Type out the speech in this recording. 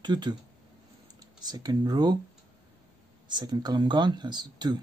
2 2. Second row, second column gone, that's 2.